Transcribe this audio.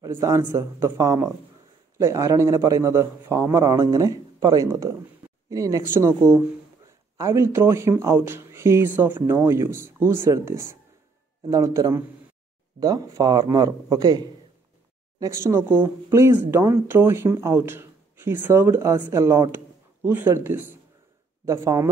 What is the answer? The farmer, അല്ലേ? ആരാണ് ഇങ്ങനെ പറയുന്നത്? ഫാമറാണ് ഇങ്ങനെ പറയുന്നത്. ഇനി നെക്സ്റ്റ് നോക്കൂ. I will throw him out, he is of no use. Who said this? എന്താണ് ഉത്തരം? The farmer. Okay, next നോക്കൂ. Please don't throw him out, he served us a lot. Who said this? The farmer.